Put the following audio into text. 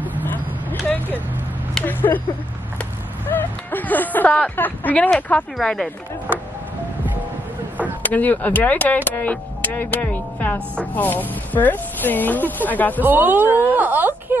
Take it. Take it. Stop. You're going to get copyrighted. We're going to do a very, very, very, very, very fast haul. First thing, I got this little dress. Ooh, okay.